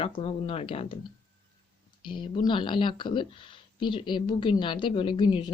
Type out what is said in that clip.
Aklıma bunlar geldi. Bunlarla alakalı bir bugünlerde böyle gün yüzüne